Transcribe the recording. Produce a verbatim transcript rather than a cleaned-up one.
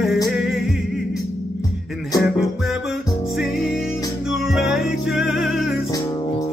And have you ever seen the righteous?